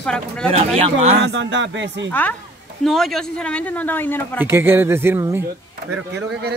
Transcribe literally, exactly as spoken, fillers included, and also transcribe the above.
Para comprar. Pero había más. ¿Ah? No, yo sinceramente no andaba dinero para ¿Y qué quieres decirme a mí? ¿Pero qué es lo que querés?